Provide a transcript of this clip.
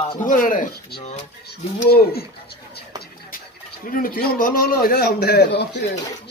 Dubo re. Dubo. Tui hom holo holo, ja hom de.